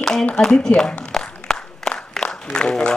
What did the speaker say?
N. Aditya.